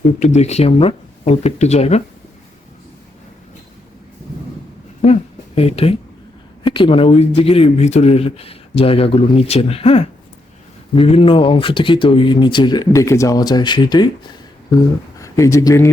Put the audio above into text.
একটু দেখি আমরা, অল্প একটু জায়গা। হ্যাঁ, এইটাই কি মানে ওই দিকের ভিতরের জায়গাগুলো নিচের, হ্যাঁ, বিভিন্ন অংশ থেকেই তো ওই নিচের ডেকে যাওয়া যায়, সেইটাই। এই যে গ্লেন।